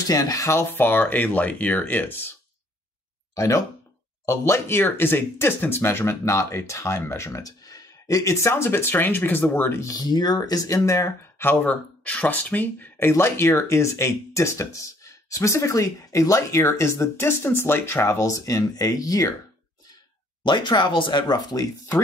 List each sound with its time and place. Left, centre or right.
0.0 s speech: left
0.7 s speech: left
3.3 s speech: left
4.3 s speech: left
7.4 s speech: left
9.8 s speech: left
11.4 s speech: left
13.1 s speech: left
20.4 s speech: left